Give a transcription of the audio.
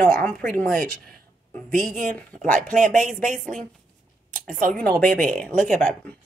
I'm pretty much vegan, like plant-based basically. So, you know, baby, look at baby.